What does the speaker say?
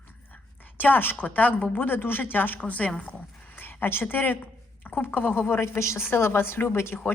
тяжко, так, бо буде дуже тяжко взимку. А чотири кубкова говорить, вища сила вас любить і хоче.